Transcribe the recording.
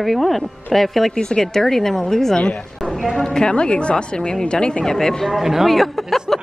You want. But I feel like these will get dirty and then we'll lose them. Yeah. Okay, I'm like exhausted and we haven't even done anything yet, babe. I know.